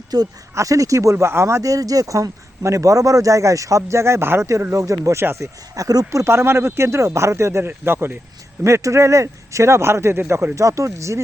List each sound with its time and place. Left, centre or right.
0.1 s speech: right
0.5 s a man's voice: right
1.1 s a man's voice: right
5.7 s speech: right
6.3 s speech: right
7.7 s speech: right
8.6 s a man's voice: right